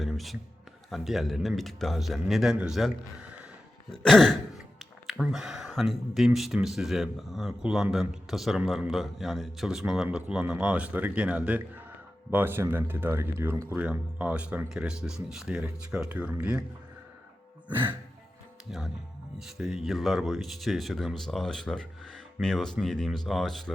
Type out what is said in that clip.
Benim için. Hani diğerlerinden bir tık daha özel. Neden özel? Hani demiştim size, kullandığım tasarımlarımda, yani çalışmalarımda kullandığım ağaçları genelde bahçemden tedarik ediyorum. Kuruyan ağaçların kerestesini işleyerek çıkartıyorum diye. Yani işte yıllar boyu iç içe yaşadığımız ağaçlar, meyvesini yediğimiz ağaçlar.